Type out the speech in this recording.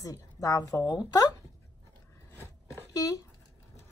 Dá a volta e